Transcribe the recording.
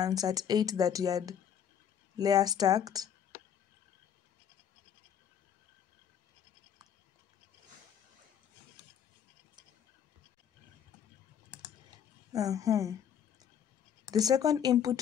Unsat 8 that you had layer stacked. The second input